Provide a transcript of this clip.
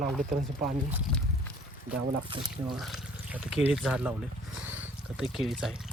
लावले तर पाणी द्यावं लागतं. किंवा आता केळीचं झाड लावले तर ते केळीचं आहे.